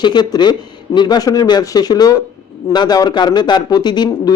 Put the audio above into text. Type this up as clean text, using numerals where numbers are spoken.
সেক্ষেত্রে নির্বাসনের মেয়াদ শেষ হলেও না যাওয়ার কারণে তার প্রতিদিন 2